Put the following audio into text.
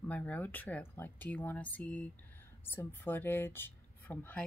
My road trip. Like, do you want to see some footage from